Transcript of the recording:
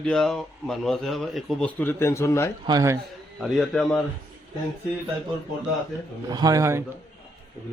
দিয়া মানুহ আছে, একো বস্তুৰে টেনচন নাই। হয় হয় আৰু ইয়াতে আমাৰ ফেঞ্চি টাইপৰ পৰ্দা আছে, ধুনীয়া হয়, হয়। পৰ্দা।